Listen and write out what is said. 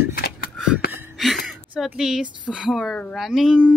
So at least for running.